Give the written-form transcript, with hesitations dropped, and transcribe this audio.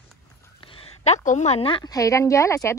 Đất của mình á, thì ranh giới là sẽ.